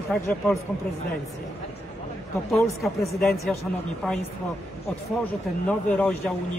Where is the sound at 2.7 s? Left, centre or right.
Centre.